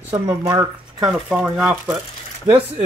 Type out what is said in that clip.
Some of them are kind of falling off, but this